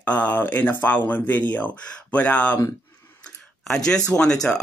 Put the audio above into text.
in the following video. But I just wanted to